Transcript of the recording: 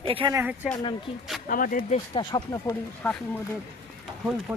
এখানে হচ্ছে আর নাম কি, আমাদের দেশটা স্বপ্নপড়ি, সাথী মোদের ফুল।